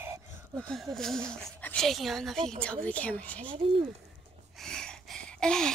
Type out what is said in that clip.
Looking through the windows. I'm shaking. I don't know if you can tell by the camera shaking. I didn't even.